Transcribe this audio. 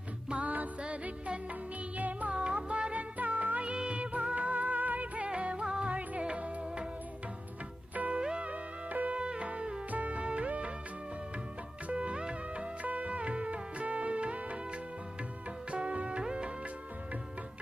மாசரு கன்னியே மாபரந்தாயே வாழ்க வாழ்க.